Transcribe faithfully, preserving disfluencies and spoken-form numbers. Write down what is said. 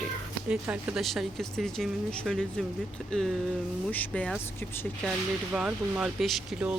Evet arkadaşlar, ilk göstereceğim ürün şöyle zümrüt e, muş beyaz küp şekerleri var. Bunlar beş kilo.